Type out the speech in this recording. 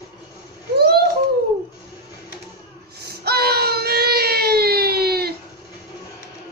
Woohoo!